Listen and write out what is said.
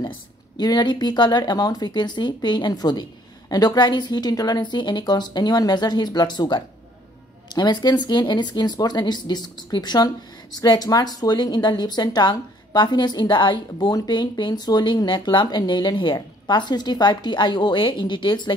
Urinary pee color, amount, frequency, pain and frothy. Endocrine is heat intolerance, anyone measure his blood sugar. MSK skin, any skin spots and its description, scratch marks, swelling in the lips and tongue, puffiness in the eye, bone pain, pain swelling, neck lump and nail and hair. Past history 5 TIOA in details like